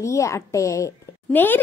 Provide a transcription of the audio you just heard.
அட்டையை. நேரு.